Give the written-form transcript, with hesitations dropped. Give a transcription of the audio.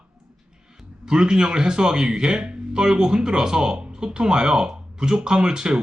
불균형을 해소하기 위해 떨고 흔들어서 소통하여 부족함을 채우고.